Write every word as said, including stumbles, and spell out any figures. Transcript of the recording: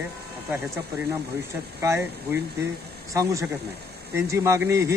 आता ह्याचा परिणाम भविष्यात काय होईल ते सांगू शकत नाही. त्यांची मागणी ही.